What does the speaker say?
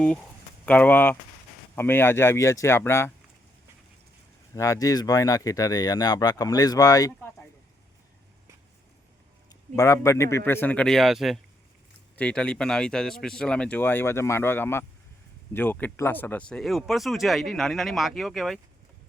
કરવા અમે આજે આવ્યા છીએ આપણા રાજેશભાઈના ખેતરે અને આપણા કમલેશભાઈ બરાબરની પ્રિપરેશન કરી રહ્યા છે. ચૈતાલી પણ આવી છે. સ્પેશિયલ અમે જોવા આવ્યા છે માંડવા ગામમાં. જો કેટલા સરસ છે. એ ઉપર શું છે? આઈડી નાની નાની માખીઓ કહેવાય.